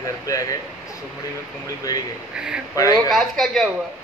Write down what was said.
घर पे आ गए, सुमड़ी में कुमड़ी बैठ गई। वो कांच का क्या हुआ?